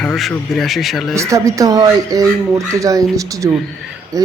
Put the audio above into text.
1882 সালে স্থাপিত হয় এই মুর্তজা ইনস্টিটিউট।